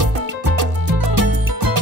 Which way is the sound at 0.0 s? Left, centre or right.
Right.